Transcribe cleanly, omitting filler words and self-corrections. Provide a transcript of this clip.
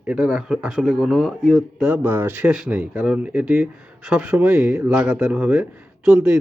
এটার আসলে কোনো ইয়ত্তা বা শেষ নেই, কারণ এটি সবসময়ই লাগাতারভাবে চলতেই।